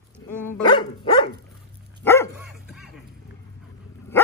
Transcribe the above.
Blue.